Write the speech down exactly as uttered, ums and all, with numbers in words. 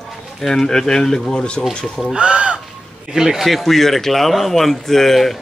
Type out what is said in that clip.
En uiteindelijk worden ze ook zo groot. Eigenlijk geen goede reclame, want uh,